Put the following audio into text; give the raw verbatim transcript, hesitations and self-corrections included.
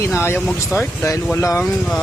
Na ayaw mag-start dahil walang ah,